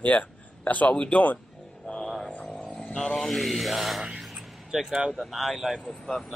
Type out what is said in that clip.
Yeah, that's what we're doing. Not only check out the nightlife or stuff.